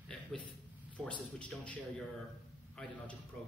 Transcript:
with forces which don't share your ideological program.